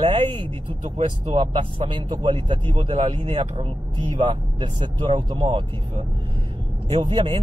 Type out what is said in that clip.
Lei di tutto questo abbassamento qualitativo della linea produttiva del settore automotive? E ovviamente